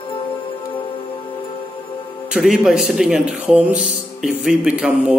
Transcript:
Today, by sitting at homes, if we become more